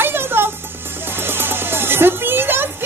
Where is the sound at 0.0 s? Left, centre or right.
Right.